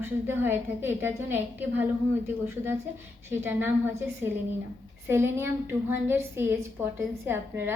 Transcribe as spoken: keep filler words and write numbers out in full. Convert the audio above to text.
যদি হয়ে থাকে, এটার জন্য একটি ভালো হোমিওপ্যাথিক ওষুধ আছে, সেটার নাম হচ্ছে সেলেনিনাম। Selenium two hundred C H potency আপনারা।